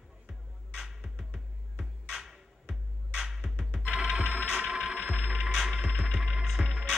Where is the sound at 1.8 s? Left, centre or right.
Centre; by 5.4 s right.